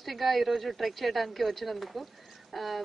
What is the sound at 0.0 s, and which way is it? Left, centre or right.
Speech, centre.